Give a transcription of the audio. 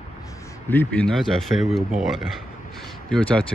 呢邊咧就係 Fairview Mall 嚟嘅，呢個真係。